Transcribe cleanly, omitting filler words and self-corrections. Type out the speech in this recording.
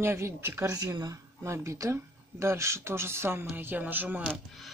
У меня, видите, корзина набита. Дальше то же самое, я нажимаю.